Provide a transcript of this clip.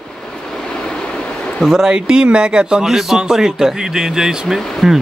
Variety मैं कहता हूँ जी सुपर हिट है। की रेंज है इसमें।